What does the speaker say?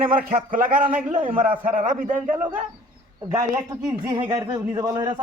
আমার খেত খোলা গাড়া না গেলো, এমার আসারারা বিদেশ গেল গা। গাড়ি একটু কিনছি, সেই গাড়িতে নিজে ভালো হয়ে।